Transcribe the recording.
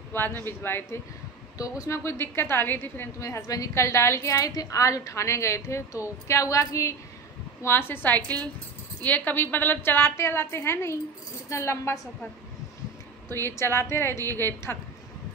बाद में भिजवाए थे, तो उसमें कोई दिक्कत आ गई थी। फिर मेरे हस्बैंड जी कल डाल के आए थे, आज उठाने गए थे। तो क्या हुआ कि वहाँ से साइकिल ये कभी मतलब चलाते चलाते हैं नहीं इतना लंबा सफ़र, तो ये चलाते रहे तो ये गए थक।